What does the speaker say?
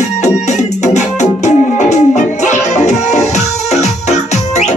(no speech)